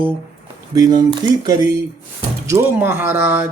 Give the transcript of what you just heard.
વિનંતી કરી, જો મહારાજ.